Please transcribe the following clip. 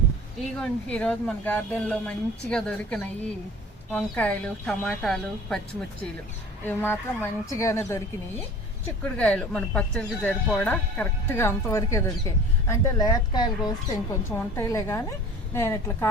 ఇగోండి, ఈరోజు మన గార్డెన్లో మంచిగా దొరికినాయి వంకాయలు, టమాటాలు, పచ్చిమిర్చీలు. ఇవి మాత్రం మంచిగానే దొరికినాయి. చిక్కుడుకాయలు మన పచ్చడికి సరిపోడా కరెక్ట్గా అంతవరకే దొరికాయి. అంటే లేతకాయలు కోస్తే ఇంకొంచెం ఉంటాయిలే కానీ నేను ఇట్లా.